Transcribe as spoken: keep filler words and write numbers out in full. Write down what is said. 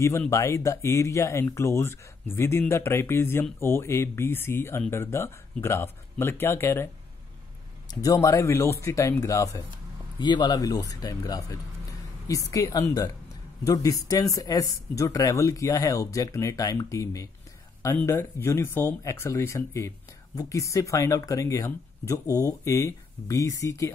Given by the area enclosed within the trapezium O A B C under the graph. मतलब क्या कह रहे हैं, जो हमारा velocity time graph है, ये वाला velocity time graph है, इसके अंदर जो डिस्टेंस एस जो ट्रेवल किया है ऑब्जेक्ट ने टाइम टी में under uniform acceleration ए, वो किससे फाइंड आउट करेंगे हम, जो ओ A B C के।